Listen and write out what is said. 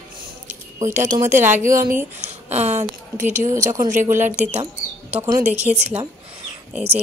ওইটা তোমাদের আগেও আমি ভিডিও যখন রেগুলার দিতাম তখনও দেখিয়েছিলাম। এই যে।